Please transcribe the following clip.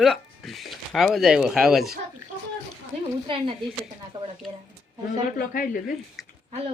હાવજ આવ્યો, હાવજ. ઉત્તરાયણના દિવસે તને આ કપડાં પહેરાવે. રોટલો ખાઈ લે બેન. હાલો.